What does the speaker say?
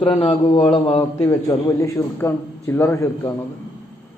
പുത്രനാകുവോളം വളർത്തി വെച്ചു. അത് വലിയ ഷിർക്കാണ്, ചില്ലറ ഷിർക്കാണത്.